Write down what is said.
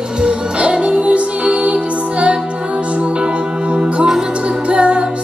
Elle est musique certains jours, quand notre cœur.